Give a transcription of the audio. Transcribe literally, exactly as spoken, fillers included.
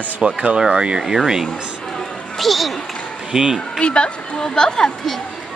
What color are your earrings? Pink. Pink. We both, we'll both have pink.